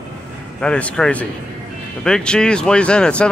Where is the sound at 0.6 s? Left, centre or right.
Centre.